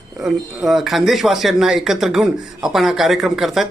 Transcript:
खानदेशवासियांना एकत्र घेऊन आपण हा कार्यक्रम करतात.